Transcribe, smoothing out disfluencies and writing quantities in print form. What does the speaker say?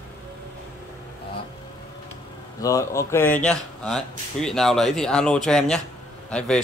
Đó. Rồi ok nhá. Đấy, quý vị nào lấy thì alo cho em nhé. Đấy, về.